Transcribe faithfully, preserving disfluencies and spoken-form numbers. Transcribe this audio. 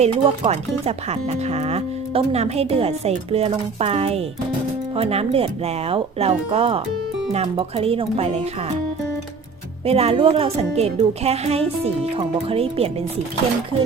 ไปลวกก่อนที่จะผัดนะคะ ต้มน้ำให้เดือดใส่เกลือลงไป พอน้ำเดือดแล้วเราก็นำบรอกโคลีลงไปเลยค่ะ เวลาลวกเราสังเกตดูแค่ให้สีของบรอกโคลีเปลี่ยนเป็นสีเข้มขึ้น